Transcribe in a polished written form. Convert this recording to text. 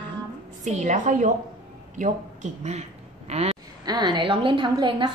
3 4 แล้วค่อยยก ยกเก่งมาก ไหนลองเล่นทั้งเพลงนะคะ